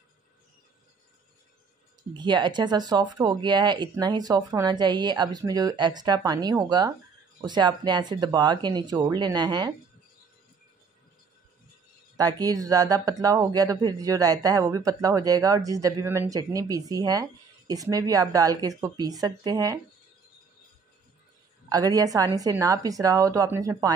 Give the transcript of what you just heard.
घिया अच्छा सा सॉफ्ट हो गया है, इतना ही सॉफ्ट होना चाहिए। अब इसमें जो एक्स्ट्रा पानी होगा उसे आपने ऐसे दबा के निचोड़ लेना है, ताकि ज़्यादा पतला हो गया तो फिर जो रायता है वो भी पतला हो जाएगा। और जिस डब्बी में मैंने चटनी पीसी है इसमें भी आप डाल के इसको पीस सकते हैं। अगर ये आसानी से ना पिस रहा हो तो आपने इसमें पानी।